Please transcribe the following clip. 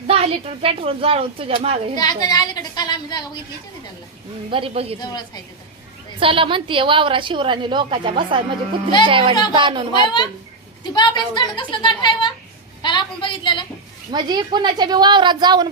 10 litre petrol जाळून तुझ्या मागे. ते आता अलीकडे काल आम्ही जागा बघितली ना त्यांना. बरी बघितली. जवळच आहे तिथं. चला म्हणतीये वावरा शिवराने लोकाच्या बसाय म्हणजे कुत्रीच्या ऐवानी ताणून मारते. ती बाबळीचं झाड कसलं दाट आहे वा, काल आपण बघितलेलं. म्हणजे कुणाच्या बी वावरात जाऊन.